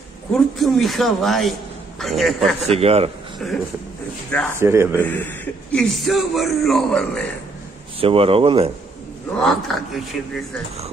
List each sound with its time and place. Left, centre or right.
0.3 s speech: centre
2.6 s speech: right
3.3 s speech: centre
4.6 s speech: centre
5.0 s speech: centre
8.0 s speech: right
9.4 s speech: centre